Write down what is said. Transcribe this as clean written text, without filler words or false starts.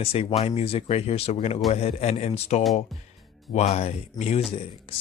Say YMusic right here. So we're gonna go ahead and install YMusic.